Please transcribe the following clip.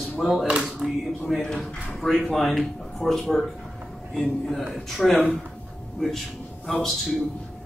As well as we implemented a brake line of coursework in a trim, which helps to